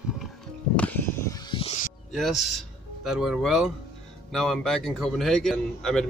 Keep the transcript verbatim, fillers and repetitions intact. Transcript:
Yes, that went well. Now I'm back in Copenhagen and I met.